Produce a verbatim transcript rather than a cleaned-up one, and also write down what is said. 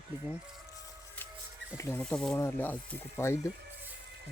એટલે નહોતા પાવાના, એટલે આજ પાઈ દઉં.